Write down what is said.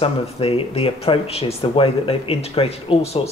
Some of the approaches, the way that they've integrated all sorts.